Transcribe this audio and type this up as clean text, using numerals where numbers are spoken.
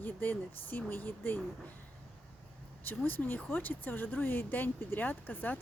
Єдине, всі ми єдині. Чомусь мені хочеться вже другий день підряд казати.